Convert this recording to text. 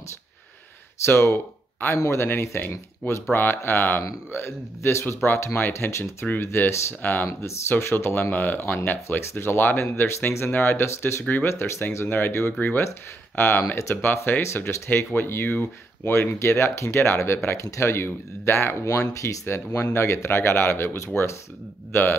So I, more than anything, this was brought to my attention through this, The Social Dilemma on Netflix. There's things in there I just disagree with. There's things in there I do agree with. It's a buffet, so just take what you can get out of it. But I can tell you that one piece, that one nugget that I got out of it was worth the